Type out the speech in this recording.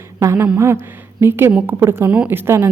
నానమ్మ నీకే ముక్కు పుడకను ఇస్తానని.